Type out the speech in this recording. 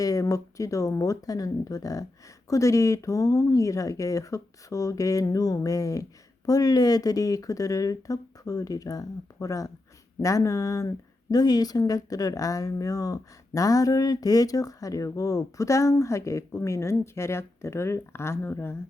먹지도 못하는도다. 그들이 동일하게 흙 속에 누움에 벌레들이 그들을 덮으리라. 보라, 나는 너희 생각들을 알며 나를 대적하려고 부당하게 꾸미는 계략들을 아노라.